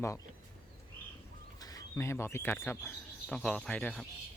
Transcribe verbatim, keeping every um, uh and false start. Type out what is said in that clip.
บอก ไม่ให้บอกพิกัดครับ ต้องขออภัยด้วยครับ